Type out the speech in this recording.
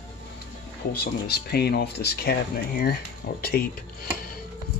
Pull some of this paint off this cabinet here, or tape.